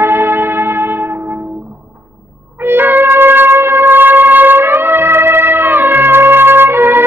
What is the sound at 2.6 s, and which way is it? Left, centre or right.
Shofar, right.